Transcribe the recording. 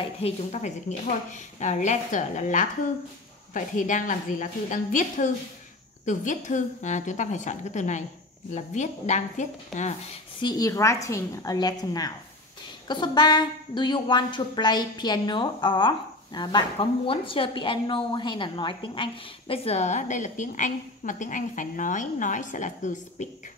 Thì chúng ta phải dịch nghĩa thôi. Letter là lá thư. Vậy thì đang làm gì lá thư? Đang viết thư. Từ viết thư, chúng ta phải chọn cái từ này là viết, đang viết. She is writing a letter now. Câu số 3, do you want to play piano or bạn có muốn chơi piano hay là nói tiếng Anh? Bây giờ đây là tiếng Anh, mà tiếng Anh phải nói, nói sẽ là từ speak.